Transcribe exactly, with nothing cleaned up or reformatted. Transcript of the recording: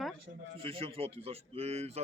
sześćdziesiąt złotych za, y, za.